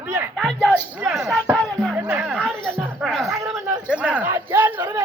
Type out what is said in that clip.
நான் யார்? நான் யார் என்ன? நாடு என்ன? நகரம் என்ன? நான் ஏன் வர?